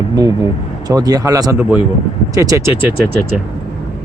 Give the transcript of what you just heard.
무부. 저 뒤에 한라산도 보이고. 째째째째째째째.